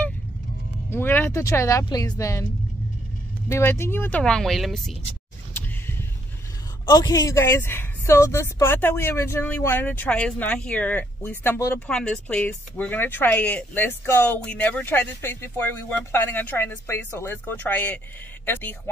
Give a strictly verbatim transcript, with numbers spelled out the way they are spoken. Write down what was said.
We're gonna have to try that place then. Babe, I think you went the wrong way. Let me see. Okay, you guys. So the spot that we originally wanted to try is not here. We stumbled upon this place. We're gonna try it. Let's go. We never tried this place before. We weren't planning on trying this place, so let's go try it. It's Tijuana.